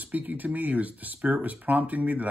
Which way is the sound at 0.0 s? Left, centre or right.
Right.